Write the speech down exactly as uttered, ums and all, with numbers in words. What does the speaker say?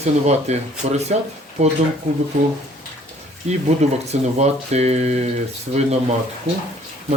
Вакцинувати поросят по одному кубику і буду вакцинувати свиноматку.